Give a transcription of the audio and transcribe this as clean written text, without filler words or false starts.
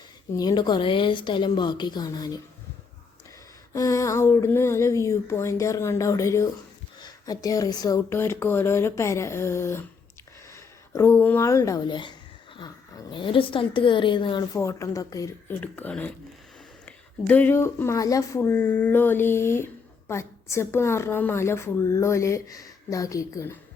ഇനിയുണ്ട് കുറേ സ്ഥലം ബാക്കി കാണാൻ. അവിടുന്ന് നല്ല വ്യൂ പോയിന്റ് ഇറങ്ങാണ്ട് അവിടെ ഒരു മറ്റേ റിസോർട്ട് ഓരോരോ റൂമുകളുണ്ടാവില്ലേ, അങ്ങനെ ഒരു സ്ഥലത്ത് കയറിയിരുന്നാണ് ഫോട്ടോ എന്തൊക്കെ എടുക്കുകയാണ്. ഇതൊരു മല ഫുള്ളോലി പച്ചപ്പ് നിറഞ്ഞ മല ഫുള്ളോല് ഇതാക്കിയിരിക്കുകയാണ്.